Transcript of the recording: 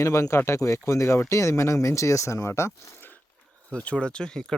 పేనుబంక అటాక్ ఎక్కువ ఉంది కాబట్టి అది మనకు మంచి చేస్తుంది అనమాట. సో చూడొచ్చు ఇక్కడ.